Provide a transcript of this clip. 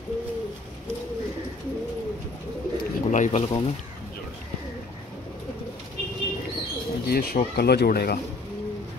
गुलाबी पलकों में जी, ये शौक कर लो जोड़ेगा।